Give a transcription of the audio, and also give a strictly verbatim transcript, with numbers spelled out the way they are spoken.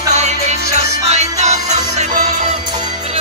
Je čas, maj to za sebou.